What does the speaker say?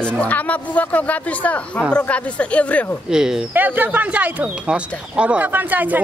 आमा बुबाको गाविस हाम्रो गाविस एउटै हो। ए, एउटा पञ्चायत हो। हस्, अब पञ्चायत।